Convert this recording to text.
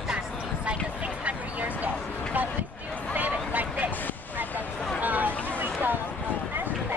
Like 600 years ago, but we still save it like this, like doing the.